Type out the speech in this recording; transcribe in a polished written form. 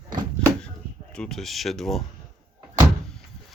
Тут ось ще два.